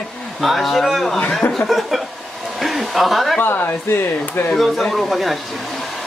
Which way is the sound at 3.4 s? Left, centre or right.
Left.